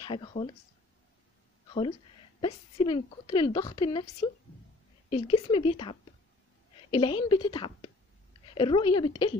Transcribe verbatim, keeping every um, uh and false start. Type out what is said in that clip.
حاجة خالص خالص، بس من كتر الضغط النفسي الجسم بيتعب، العين بتتعب، الرؤية بتقل.